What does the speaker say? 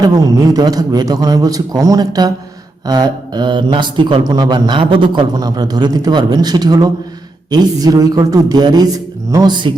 এবং মিউ দেওয়া থাকবে, তখন আমি বলছি কমন একটা নাস্তি কল্পনা বা না বোধক কল্পনা আপনারা ধরে নিতে পারবেন। সেটি হলো H0 equal to there is no.